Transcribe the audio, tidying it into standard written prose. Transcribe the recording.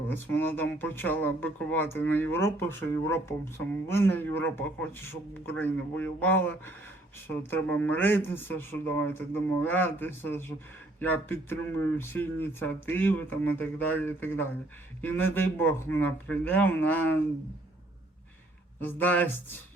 Вона там почала бикувати на Європу, що Європа всьому винна, Європа хоче, щоб Україна воювала, що треба миритися, що давайте домовлятися, що я підтримую всі ініціативи там і так далі, і так далі. І не дай Бог вона прийде, вона здасть.